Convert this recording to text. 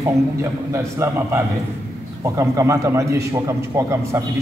Unguja, Dar es Salaam pale, wakamkamata majeshi, wakamchukua, wakamsafirisha.